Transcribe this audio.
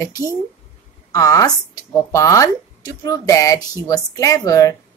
The king asked Gopal to prove that he was clever.